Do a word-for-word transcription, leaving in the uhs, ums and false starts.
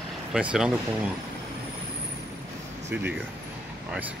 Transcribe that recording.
Tô ensinando com... Se liga. Olha isso.